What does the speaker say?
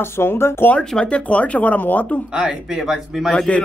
A sonda, corte, vai ter corte agora a moto. Ah, RP, vai subir mais giro,